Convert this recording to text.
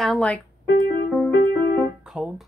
Sound like Coldplay.